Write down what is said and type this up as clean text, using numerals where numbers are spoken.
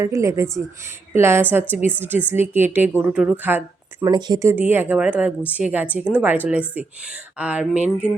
আর কি লেপেছি। প্লাস হচ্ছে বিসলি টিসলি কেটে গরু টরু মানে খেতে দিয়ে একেবারে তারপরে গুছিয়ে গাছিয়ে কিন্তু বাড়ি চলে এসেছি। আর মেন কিন্তু।